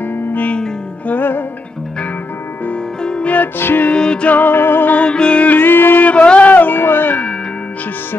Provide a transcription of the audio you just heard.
Need her, and yet you don't believe her when she says.